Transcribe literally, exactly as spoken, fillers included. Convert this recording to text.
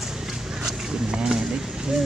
Cái ngang này đấy.